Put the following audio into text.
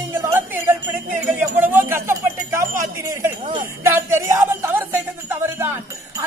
நீங்கள் வளர்த்தீர்கள், பிடித்தீர்கள், எவ்வளவோ கஷ்டப்பட்டு காப்பாற்றினீர்கள். நான் தெரியாமல் தவறு செய்தது தவறுதான்.